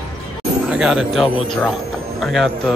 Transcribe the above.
I got a double drop. I got the